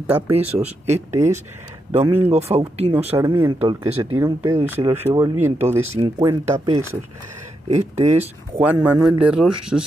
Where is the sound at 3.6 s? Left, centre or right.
Right.